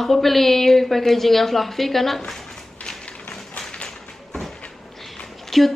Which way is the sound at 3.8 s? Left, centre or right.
Centre.